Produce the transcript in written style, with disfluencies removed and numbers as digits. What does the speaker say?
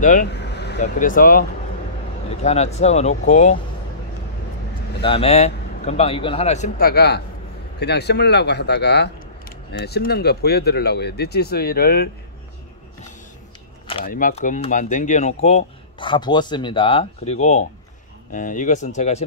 자, 그래서 이렇게 하나 채워 놓고, 그 다음에 금방 이건 하나 심다가 그냥 심으려고 하다가 심는 거 보여드리려고 해요. 니치수이를 자, 이만큼만 남겨놓고 다 부었습니다. 그리고 이것은 제가